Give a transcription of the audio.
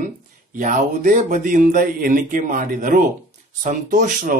ಯಾವುದೇ ಬದಿಯಿಂದ ಎಣಿಕೆ ಮಾಡಿದರೂ ಸಂತೋಷ್.